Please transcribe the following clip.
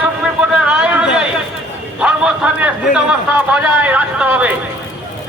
Supreme কোর্টের রায় অনুযায়ী ধর্মস্থানের স্থিতাবস্থা বজায় রাখতে হবে।